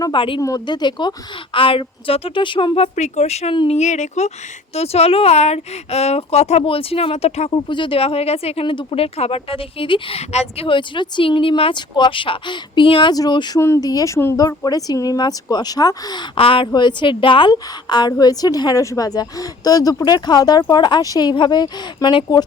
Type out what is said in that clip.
বাড়ির মধ্যে থেকো, আর যতটা সম্ভব প্রিকশন নিয়ে রেখো। তো চলো আর কথা বলছি না, আমার তো ঠাকুর পুজো দেওয়া হয়ে গেছে। এখানে দুপুরের খাবারটা দেখিয়ে দিই। আজকে হয়েছিল চিংড়ি মাছ কষা, পেঁয়াজ রসুন দিয়ে সুন্দর করে চিংড়ি মাছ কষা, আর হয়েছে ডাল, আর হয়েছে ঢ্যাঁড়স ভাজা। তো দুপুরের খাওয়া দাওয়ার পর আর সেইভাবে মানে।